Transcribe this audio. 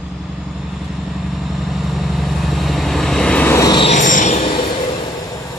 (no speech)